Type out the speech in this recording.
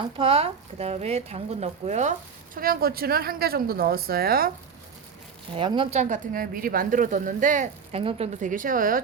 양파, 그 다음에 당근 넣고요. 청양고추는 1개 정도 넣었어요. 자, 양념장 같은 경우에 미리 만들어 뒀는데 양념장도 되게 쉬워요.